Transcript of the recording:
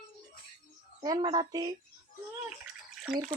ಏನು ಮಾಡತ್ತಿ? ನೀರು.